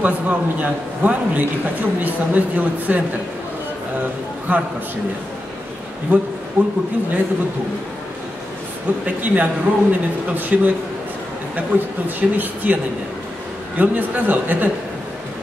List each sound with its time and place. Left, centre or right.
0.0 s a man's voice: right
4.5 s a man's voice: right
6.6 s a man's voice: right
9.0 s a man's voice: right
11.7 s a man's voice: right
12.2 s a man's voice: centre